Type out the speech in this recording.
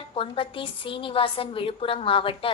பொன்பத்தி சீனிவாசன் விழுப்புரம் மாவட்ட.